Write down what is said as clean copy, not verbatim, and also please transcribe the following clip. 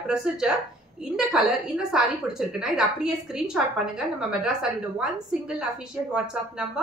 Procedure, இந்த colour இந்த sorry பிடிச்சிருக்குன்னா இது அப்படியே ஸ்கிரீன்ஷாட் பண்ணுங்க. நம்ம மெட்ராஸ் சாரியோட one single official WhatsApp number.